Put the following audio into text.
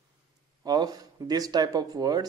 of this type of words.